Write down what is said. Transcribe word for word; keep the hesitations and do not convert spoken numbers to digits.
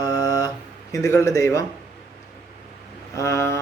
ഹിന്ദുക്കളുടെ ദൈവം.